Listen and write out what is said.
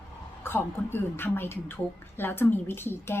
ของคนอื่นทำไมถึงทุกข์แล้วจะมีวิธีแก้